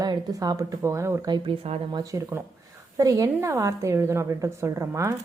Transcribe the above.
எடுத்து சாப்பிட்டு போங்க. ஒரு கைப்பிடி சாதமாச்சும் இருக்கணும். சரி, என்ன வார்த்தை எழுதணும் அப்படின்றது சொல்கிறோமா.